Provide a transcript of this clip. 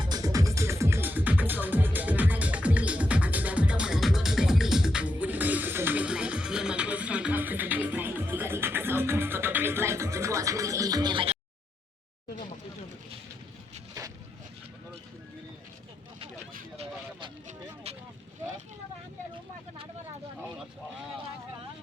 It's still skinny. I'm so good that the man I get clingy. I'm even better when I go to the Henny. It's a big night. Me and my girls turn up, it's a big night. We got these so but a big life. The boss really ain't hitting like. మాకు నడవరాదు అని.